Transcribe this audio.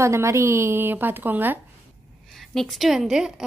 அந்த மாதிரி பார்த்துக்கோங்க. நெக்ஸ்ட்டு வந்து